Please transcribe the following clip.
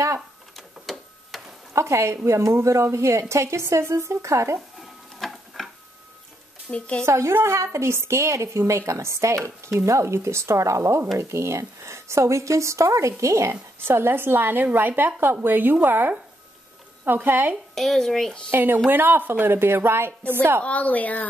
Out. Okay, we'll move it over here. Take your scissors and cut it. Okay. So you don't have to be scared if you make a mistake. You know you can start all over again. So we can start again. So let's line it right back up where you were. Okay? It was right here. And it went off a little bit, right? It went all the way up.